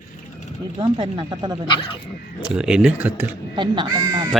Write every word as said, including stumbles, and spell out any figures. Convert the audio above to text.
இதுதான் பெண்ணா, கத்தலை பெண்ணா. என்ன கத்தல்? பெண்ணா, பெண்ணா.